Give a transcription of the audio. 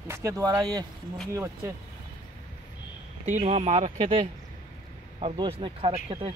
इसके द्वारा ये मुर्गी के बच्चे 3 वहाँ मार रखे थे और 2 इसने खा रखे थे।